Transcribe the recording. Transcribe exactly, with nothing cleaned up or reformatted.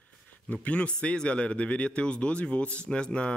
No pino seis, galera, deveria ter os doze volts na,